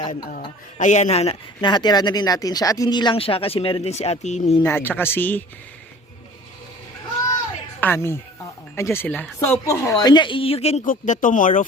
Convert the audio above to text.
Oh. Ayan ha, nahatira na rin natin siya. At hindi lang siya kasi meron din si Ate Nina at saka si Ami. Oo. Andiyan sila. So, pohon. And you can cook the tomorrow.